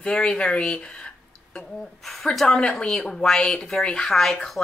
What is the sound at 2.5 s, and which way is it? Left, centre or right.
Speech, centre.